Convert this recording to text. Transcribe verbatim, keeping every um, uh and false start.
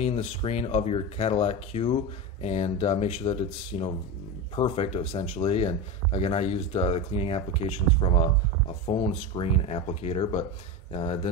The screen of your Cadillac Q and uh, make sure that it's, you know, perfect essentially. And again, I used uh, the cleaning applications from a, a phone screen applicator, but uh, then.